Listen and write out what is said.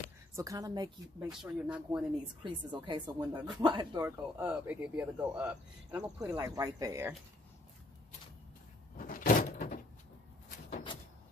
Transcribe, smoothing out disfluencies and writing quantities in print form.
So kind of make sure you're not going in these creases, okay? So when the garage door go up, it can be able to go up. And I'm gonna put it like right there.